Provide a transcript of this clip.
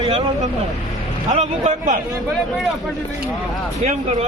હાલો તમે, હાલો મૂકો એક વાર. કેમ કરો?